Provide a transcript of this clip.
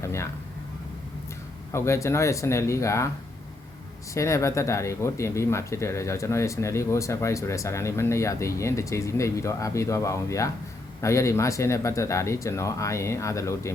ခင်ဗျ။ဟုတ်ကဲ့ကျွန်တော်ရဲ့ channel လေးက share နဲ့ပတ်သက်တာတွေကိုတင်ပေးမှာဖြစ်တဲ့အတွက်ကြောင့်ကျွန်တော်ရဲ့ channel လေးကို subscribe ဆိုတဲ့စာတန်းလေးမနှိပ်ရသေးရင်တစ်ချိန်စီနှိပ်ပြီးတော့အားပေးသွားပါအောင်ဗျာ။နောက်ရက်တွေမှာ share နဲ့ပတ်သက်တာလေးကျွန်တော်အားရင်အားသလိုတင်